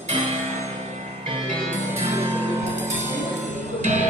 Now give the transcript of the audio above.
(no speech)